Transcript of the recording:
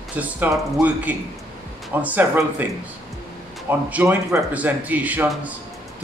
To start working on several things, on joint representations.